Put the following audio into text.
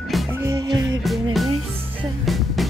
E viene messa.